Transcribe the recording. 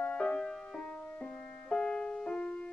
(no speech)